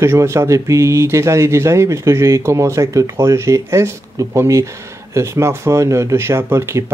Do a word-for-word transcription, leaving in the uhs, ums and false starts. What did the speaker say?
Que je me sers depuis des années et des années, puisque j'ai commencé avec le trois G S, le premier euh, smartphone de chez Apple qui est